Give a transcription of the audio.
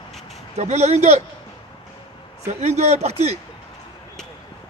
Tu as oublié le 1-2. C'est 1-2 est parti.